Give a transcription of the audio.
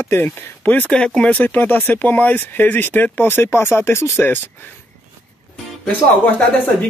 Tendo. Por isso que eu recomendo vocês plantar sempre uma mais resistente para você passar a ter sucesso. Pessoal, gostar dessa dica?